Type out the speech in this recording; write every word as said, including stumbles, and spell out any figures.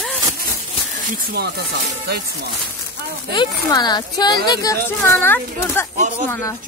üç manata satırıq da, üç manat. üç manat. Çöldə qırx iki manat, burada üç manat.